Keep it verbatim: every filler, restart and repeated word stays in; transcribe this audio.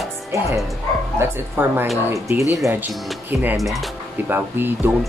That's it. That's it for my daily regimen. Kineme, diba? We don't